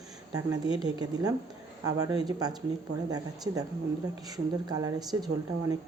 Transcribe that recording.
ঢাকনা দিয়ে ঢেকে দিলাম। আবারও এই যে 5 মিনিট পরে দেখাচ্ছি। দেখো বন্ধুরা, কী সুন্দর কালার এসেছে, ঝোলটাও অনেক।